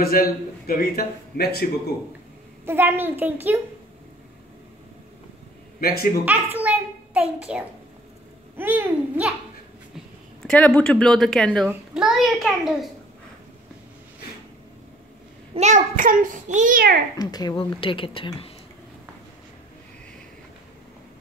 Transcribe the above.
Mademoiselle Kavita, merci beaucoup. Does that mean thank you? Merci beaucoup. Excellent, thank you. Yeah. Tell Abu to blow the candle. Blow your candles. Now come here. Okay, we'll take it to him.